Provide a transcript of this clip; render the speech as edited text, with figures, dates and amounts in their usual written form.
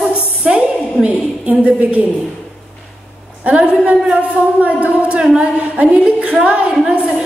What saved me in the beginning. And I remember I phoned my daughter and I nearly cried and I said,